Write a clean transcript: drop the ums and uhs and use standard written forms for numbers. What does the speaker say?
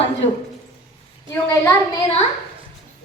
மஞ்சு. இவங்க எல்லாருமே தான்.